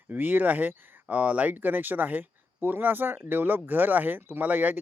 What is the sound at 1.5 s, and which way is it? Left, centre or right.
Speech, right.